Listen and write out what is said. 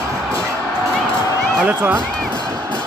अले थ्व।